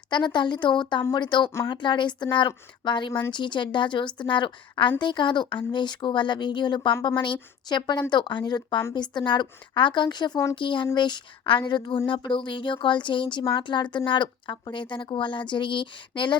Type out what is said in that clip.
తన తల్లితో తమ్ముడితో మాట్లాడేస్తున్నారు. వారి మంచి చెడ్డ చూస్తున్నారు. అంతేకాదు అన్వేష్కు వాళ్ళ వీడియోలు పంపమని చెప్పడంతో అనిరుద్ పంపిస్తున్నాడు. ఆకాంక్ష ఫోన్కి అన్వేష్ అనిరుద్ ఉన్నప్పుడు వీడియో కాల్ చేయించి మాట్లాడుతున్నాడు. అప్పుడే తనకు అలా జరిగి నెల.